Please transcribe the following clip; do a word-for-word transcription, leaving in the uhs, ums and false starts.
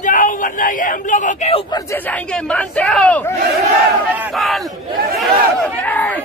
जाओ वरना ये हम लोगों के ऊपर से जाएंगे, मानते हो? बिल्कुल।